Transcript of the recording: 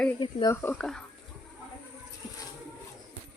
घेतलं हो का.